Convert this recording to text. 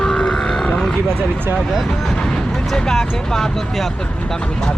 কেমন কি বেচার ইচ্ছা আছে? বলছে কাকে 72 73 দাম করছে।